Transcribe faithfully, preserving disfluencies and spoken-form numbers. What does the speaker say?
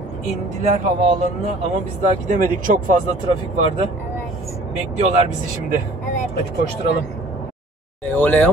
İndiler havaalanına ama biz daha gidemedik. Çok fazla trafik vardı. Evet. Bekliyorlar bizi şimdi. Evet. Hadi koşturalım. Leo Leo.